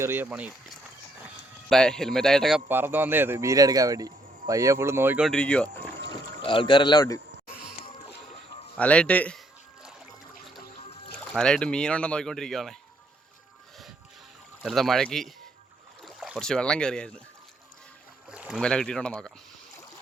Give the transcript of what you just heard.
ചെറിയ പണി കിട്ടി. ഹെൽമെറ്റായിട്ടൊക്കെ പറന്ന് വന്നേ അത് മീനെടുക്കാൻ വേണ്ടി. പയ്യെ ഫുള്ള് നോക്കിക്കൊണ്ടിരിക്കുക. ആൾക്കാരെല്ലാം ഉണ്ട്. വലയിട്ട് വലയിട്ട് മീനുണ്ടോ നോക്കിക്കൊണ്ടിരിക്കുവാണേ. നേരത്തെ മഴയ്ക്ക് കുറച്ച് വെള്ളം കയറിയായിരുന്നു. മീൻ വില കിട്ടിയിട്ടുണ്ടോ നോക്കാം.